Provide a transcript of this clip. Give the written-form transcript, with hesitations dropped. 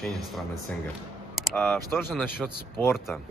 Стран СНГ. А что же насчет спорта?